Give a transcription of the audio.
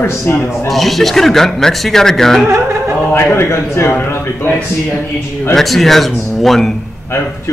Seeds. Did you just get a gun? Mexi got a gun. Oh, I got a gun too. I don't have any bullets. Mexi, I need you. Mexi has one. I have two.